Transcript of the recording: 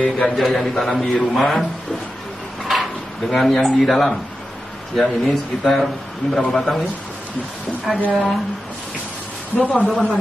Ganja yang ditanam di rumah dengan yang di dalam. Ya, ini sekitar, ini berapa batang nih? Ada dua pohon.